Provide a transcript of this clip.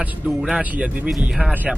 ดูน่าเชียร์ดีไม่ดี 5 แชมป์